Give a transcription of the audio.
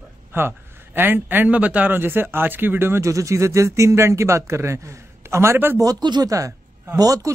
हाँ, एंड मैं बता रहा हूँ, जैसे आज की वीडियो में जो जो चीजें, जैसे 3 ब्रांड की बात कर रहे हैं, हमारे पास बहुत कुछ होता है, बहुत कुछ।